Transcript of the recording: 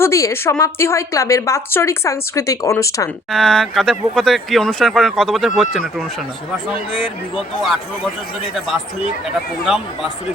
দিয়ে সমাপ্তি হয় ক্লাবের বাৎসরিক সাংস্কৃতিক অনুষ্ঠান। কাদের পক্ষ থেকে কি অনুষ্ঠান করেন, কত বছর করছেন একটা অনুষ্ঠান? সেবা সংঘের বিগত 18 বছর ধরে এটা বাৎসরিক একটা প্রোগ্রাম, বাৎসরিক।